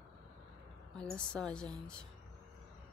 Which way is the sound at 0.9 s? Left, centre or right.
Centre.